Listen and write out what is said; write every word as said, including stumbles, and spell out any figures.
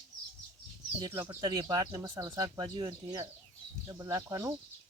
જેટલો આપણે તરીએ ભાત ને મસાલો શાકભાજી હોય ને ડબલ નાખવાનું.